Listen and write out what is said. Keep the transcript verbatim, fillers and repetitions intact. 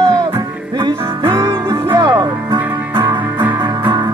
בשביל לחיות.